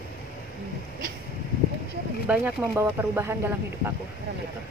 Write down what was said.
Banyak membawa perubahan dalam hidup aku gitu.